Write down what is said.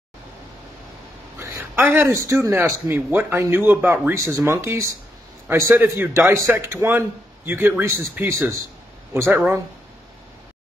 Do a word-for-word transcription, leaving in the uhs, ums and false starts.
I had a student ask me what I knew about Rhesus monkeys. I said if you dissect one, you get Reese's Pieces. Was that wrong?